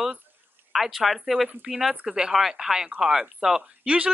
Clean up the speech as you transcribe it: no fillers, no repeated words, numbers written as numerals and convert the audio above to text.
I try to stay away from peanuts because they're high in carbs. So usually